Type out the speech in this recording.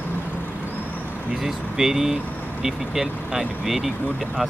This is very difficult and very good as.